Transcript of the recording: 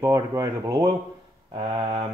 Biodegradable oil.